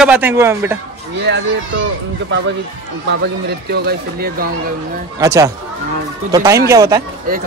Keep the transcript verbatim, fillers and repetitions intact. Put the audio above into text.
क्या बात है बेटा? ये अभी तो उनके पापा की पापा की मृत्यु हो गई, इसलिए गांव गए हुए हैं। अच्छा, हाँ, तो टाइम क्या होता है? एक।